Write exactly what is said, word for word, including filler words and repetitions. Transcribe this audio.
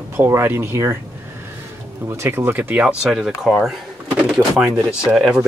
Pull right in here and we'll take a look at the outside of the car. I think you'll find that it's uh, ever been.